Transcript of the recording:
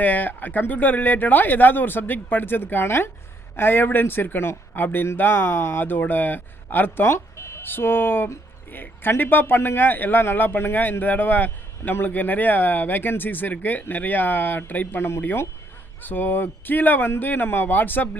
Computer ரிலேட்டடாக ஏதாவது ஒரு சப்ஜெக்ட் படித்ததுக்கான எவிடன்ஸ் இருக்கணும் அப்படின்னு தான் அதோட அர்த்தம். ஸோ கண்டிப்பாக பண்ணுங்கள், எல்லாம் நல்லா பண்ணுங்கள். இந்த தடவை நம்மளுக்கு நிறையா வேக்கன்சிஸ் இருக்குது, நிறையா ட்ரை பண்ண முடியும். ஸோ கீழே வந்து நம்ம வாட்ஸ்அப்.